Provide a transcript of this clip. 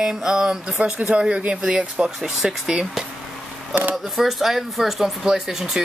The first Guitar Hero game for the Xbox 360. I have the first one for PlayStation 2.